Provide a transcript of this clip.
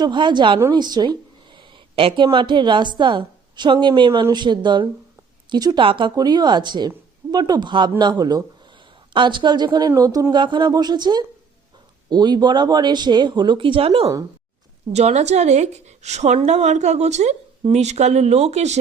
ভাই জানো নিশ্চয়ই, একে মাঠের রাস্তা, সঙ্গে মেয়ে মানুষের দল, কিছু টাকা কড়িও আছে। বড্ড ভাবনা হলো। আজকাল যেখানে নতুন গাখানা বসেছে ওই বরাবর এসে হলো কি জানো, জনাচারেক সন্ডা মার্কা গোছের মিশকালো লোক এসে।